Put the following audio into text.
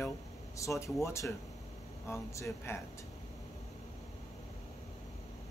Salty water on their pet.